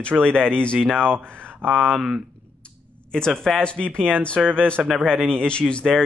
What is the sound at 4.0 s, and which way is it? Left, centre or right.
Speech, right.